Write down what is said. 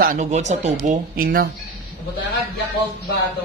Ano god sa tubo? Ingna. Butangan Yakult ba?